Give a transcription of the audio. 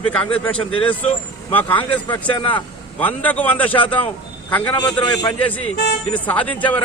కాంగ్రెస్ పక్షం తెలియస్తూ మా కాంగ్రెస్ పక్షాన 100కు 100% కంకణభద్రమై పనిచేసి దీన్ని సాధించే వరకు.